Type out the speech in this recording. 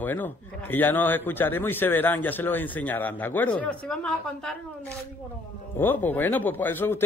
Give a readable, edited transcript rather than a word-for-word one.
Bueno, que ya nos escucharemos y se verán, ya se los enseñarán, ¿de acuerdo? Sí, si vamos a contar, no lo digo, no. Oh, pues bueno, pues por eso usted.